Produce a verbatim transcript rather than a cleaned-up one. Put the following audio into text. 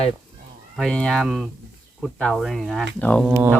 พยายามขุดเตาเลยนี่นะ โอ้.